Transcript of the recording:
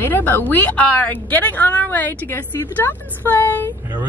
Later, but we are getting on our way to go see the Dolphins play. Here we